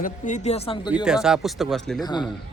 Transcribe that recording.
इतिहास सांगतो की इतिहास हा पुस्तक वाचलेले आहेत म्हणून.